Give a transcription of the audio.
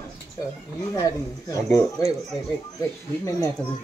You had these. I'm good. Wait, wait, wait, wait, wait. Leave them in there because it's